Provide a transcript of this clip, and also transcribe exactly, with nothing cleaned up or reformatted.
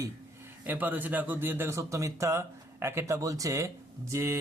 এরপর রয়েছে দেখো দুইয়ের দাগে সত্য মিথ্যা। একেরটা বলছে যে।